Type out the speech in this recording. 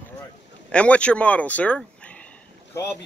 And what's your model, sir? Cobb.